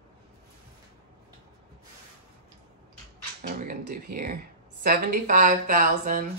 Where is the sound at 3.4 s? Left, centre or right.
Right.